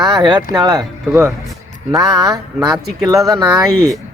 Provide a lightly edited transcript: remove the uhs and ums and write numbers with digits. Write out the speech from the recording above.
ಹೇಳ್ತ್ನಾಳ ತಗೋ. ನಾ ನಾಚಿಕಿಲ್ಲದ ನಾಯಿ.